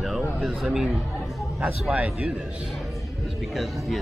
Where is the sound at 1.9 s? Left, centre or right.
Right.